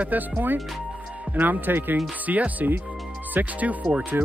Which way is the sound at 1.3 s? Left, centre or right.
Right.